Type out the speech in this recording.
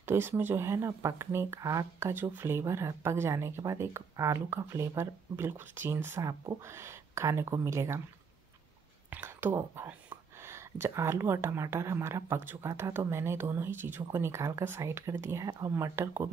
तो इसमें जो है ना पकने आग का जो फ्लेवर है, पक जाने के बाद एक आलू का फ्लेवर बिल्कुल चेंज सा आपको खाने को मिलेगा। तो जब आलू और टमाटर हमारा पक चुका था तो मैंने दोनों ही चीज़ों को निकाल कर साइड कर दिया है और मटर को।